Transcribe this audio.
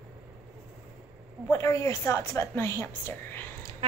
What are your thoughts about my hamster?